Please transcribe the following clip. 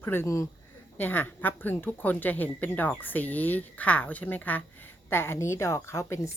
พลึงเนี่ยค่ะพลับพลึงทุกคนจะเห็นเป็นดอกสีขาวใช่ไหมคะ แต่อันนี้ดอกเขาเป็น